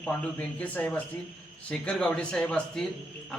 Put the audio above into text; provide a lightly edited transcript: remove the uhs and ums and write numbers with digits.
पांडू बेनके साहेब असतील, शेखर गावडे साहेब असतील.